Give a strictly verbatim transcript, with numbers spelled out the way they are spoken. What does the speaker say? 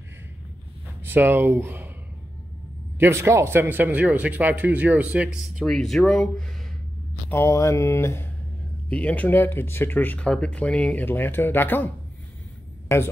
So give us a call, seven seven zero, six five two, zero six three zero. On the internet, it's citrus carpet cleaning atlanta dot com. As